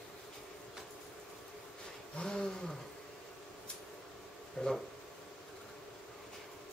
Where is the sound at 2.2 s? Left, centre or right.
Centre.